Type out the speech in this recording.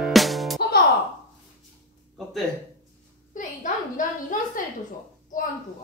봐봐. 어때? 근데 난 이런 스타일이 더 좋아. 꾸안꾸가.